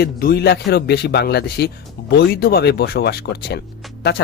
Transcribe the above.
2 লাখেরও বেশি বাংলাদেশি বৈধভাবে বসবাস করছেন। তাছাড়া।